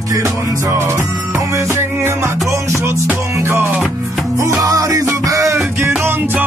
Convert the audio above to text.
Geht unter. Und wir singen im Atomschutzbunker. Hurra, diese Welt geht unter.